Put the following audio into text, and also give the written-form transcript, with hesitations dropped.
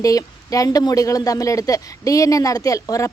രണ്ട് മുടികളും തമ്മിലെടുത്ത് DNA നടത്തിയാൽ.